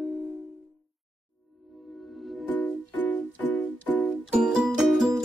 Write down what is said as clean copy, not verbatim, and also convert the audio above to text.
(no speech)